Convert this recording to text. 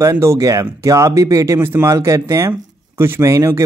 बंद हो गया है। क्या आप भी पेटीएम इस्तेमाल करते हैं? कुछ महीनों के।